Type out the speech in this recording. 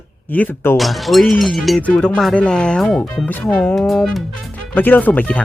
20 ตัวโอ้ยเลจูต้องมาได้แล้ว คุณผู้ชม เมื่อกี้เราสุ่มไปกี่ถัง